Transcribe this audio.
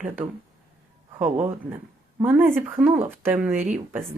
Поглядом холодним. Мене зіпхнуло в темний рів без.